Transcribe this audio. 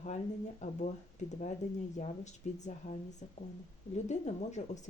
Узагальнення або підведення явищ під загальні закони. Людина може